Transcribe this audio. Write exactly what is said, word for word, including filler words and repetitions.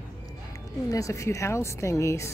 And there's a few house thingies.